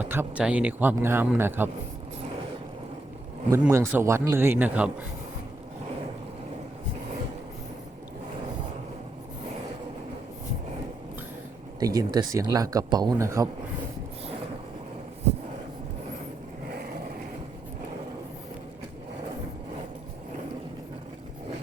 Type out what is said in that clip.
ประทับใจในความงามนะครับ เหมือนเมืองสวรรค์เลยนะครับ ได้ยินแต่เสียงลากกระเป๋านะครับ